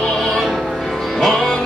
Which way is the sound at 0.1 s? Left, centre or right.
Centre.